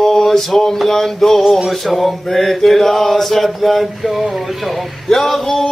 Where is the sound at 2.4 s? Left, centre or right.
Centre.